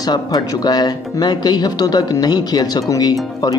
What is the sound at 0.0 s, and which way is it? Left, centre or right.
Speech, left.